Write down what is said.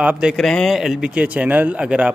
आप देख रहे हैं LBK channel. अगर आप